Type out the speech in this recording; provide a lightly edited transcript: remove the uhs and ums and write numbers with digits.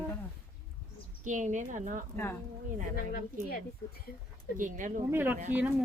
เก่งเนี่ยล่ะเนาะ จ้ะ โอ้ยหลาน นางรำที่แย่ที่สุด เก่งแล้วลูก มีรถขี่น้ำ